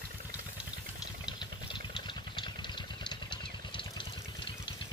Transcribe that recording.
(no speech)